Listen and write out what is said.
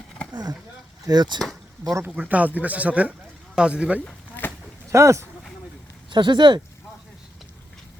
হ্যাঁ, এই হচ্ছে বড় পুকুরে তাজদি ভাইয়ের সাথে। তাজদি ভাই শেষ শেষ হয়েছে।